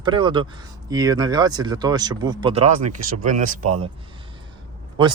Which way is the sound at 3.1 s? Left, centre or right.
Right.